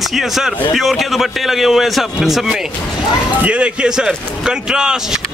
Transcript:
ये sir pure के दुपट्टे लगे हुए हैं सब में। ये देखिए सर कंट्रास्ट।